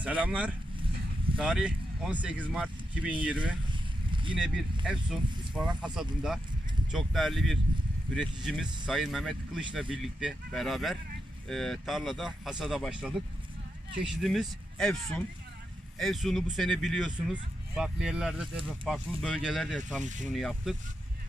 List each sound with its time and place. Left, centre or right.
0.0 s speech: centre
4.9 s speech: centre
16.0 s speech: centre
20.0 s speech: centre
20.2 s speech: centre